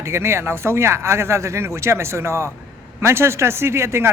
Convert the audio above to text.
ဒီကနေ့နောက်ဆုံးရအားကစားသတင်းတွေကိုကြည့်မယ်ဆိုရင်တော့ Manchester City အသင်းက